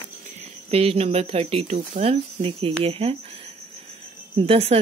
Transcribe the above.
Page number 32 पर देखिए, ये है।